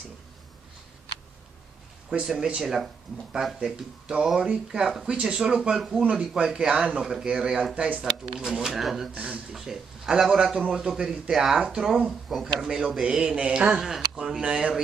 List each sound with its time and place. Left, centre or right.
2.0 s speech: centre
9.1 s speech: right
9.5 s speech: centre
12.1 s speech: centre; by 14.7 s right